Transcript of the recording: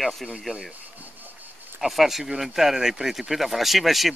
Schiaffino in galera, a farsi violentare dai preti pedofili. Sì, ma sì.